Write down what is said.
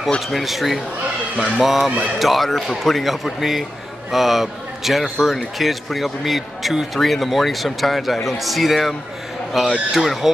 Sports Ministry, my mom, my daughter for putting up with me, Jennifer and the kids putting up with me 2, 3 in the morning sometimes. I don't see them, doing